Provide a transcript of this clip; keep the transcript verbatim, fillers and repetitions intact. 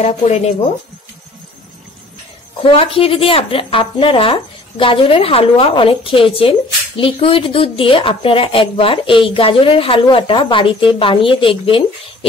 করে নেব। খোয়া ক্ষীর দিয়ে আপনারা গাজরের হালুয়া অনেক খেয়েছেন, লিকুইড দুধ দিয়ে আপনারা একবার এই গাজরের হালুয়াটা বাড়িতে বানিয়ে দেখবেন।